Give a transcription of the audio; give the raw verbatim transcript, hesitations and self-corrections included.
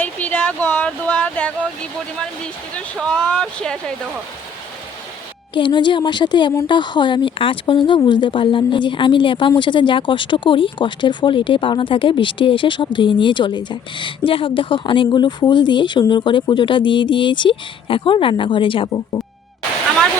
পিড়া ঘর দুয়ার দেখো কি পরিমাণ বৃষ্টিতে সব শেষ হয়ে দেখো। কেন যে আমার সাথে এমনটা হয় আমি আজ পর্যন্ত বুঝতে পারলাম না। যে আমি লেপা মোছাতে যা কষ্ট করি, কষ্টের ফল এটাই পাওনা থাকে, বৃষ্টি এসে সব ধুয়ে নিয়ে চলে যায়। যাই হোক, দেখো অনেকগুলো ফুল দিয়ে সুন্দর করে পুজোটা দিয়ে দিয়েছি। এখন রান্নাঘরে যাব। আমার।